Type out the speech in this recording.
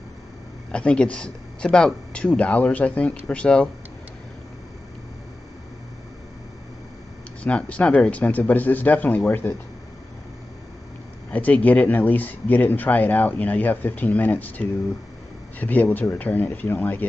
I think it's about $2, I think, or so. It's not very expensive, but it's definitely worth it. I'd say get it and at least get it and try it out. You know, you have 15 minutes to be able to return it if you don't like it.